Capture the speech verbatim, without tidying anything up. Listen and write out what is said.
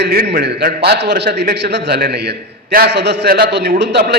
Lead मिळेल, कारण पाच वर्षात इलेक्शनच झाले नाहीयेत. त्या सदस्याला तो निवडून तर आपला.